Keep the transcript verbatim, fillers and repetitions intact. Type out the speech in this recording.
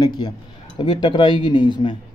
किया, अब ये टकराएगी नहीं इसमें।